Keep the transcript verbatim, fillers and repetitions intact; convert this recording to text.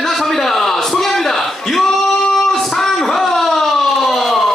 나섭니다. 소개합니다. 유상호.